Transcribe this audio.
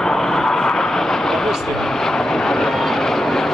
Допустим.